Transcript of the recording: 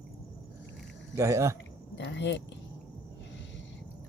Gahi na. Gahi.